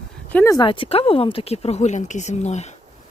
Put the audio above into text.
Я не знаю, цікаво вам такі прогулянки зі мною?